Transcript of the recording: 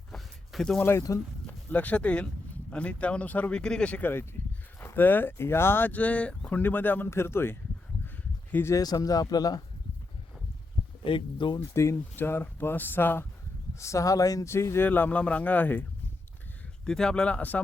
हे तुम्हाला इथून लक्षात येईल आणि त्यानुसार विक्री कशी करायची. तर या जे खुंडीमध्ये आपण फिरतोय, ही जे समजा आपल्याला 1, 2, 3, 4, 5, 6, 6 लाईनची जे लांब लांब रांगा आहे, तिथे आपल्याला असा.